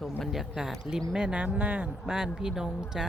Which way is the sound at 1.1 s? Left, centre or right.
Right.